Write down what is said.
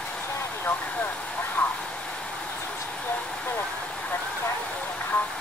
亲爱的游客，您好。疫情期间，为了您和您家人的健康。